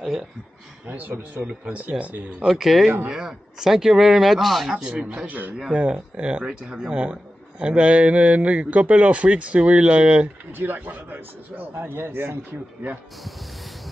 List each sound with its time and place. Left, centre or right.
0.8 s a man's voice: right
2.4 s a man's voice: centre; by 10.3 s right
10.6 s a man's voice: right